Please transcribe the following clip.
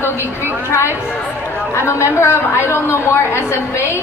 Muscogee Creek tribes. I'm a member of Idle No More SFBay.